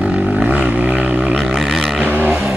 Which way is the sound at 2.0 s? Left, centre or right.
Right.